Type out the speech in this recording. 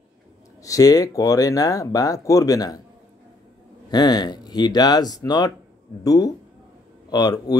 সে করে না বা করবে না। হ্যাঁ, he does not do or.